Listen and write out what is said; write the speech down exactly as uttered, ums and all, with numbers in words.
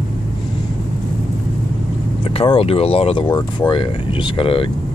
The car will do a lot of the work for you. You just gotta